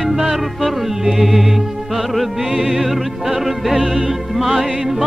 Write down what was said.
Werferlicht verbirgt der Welt mein.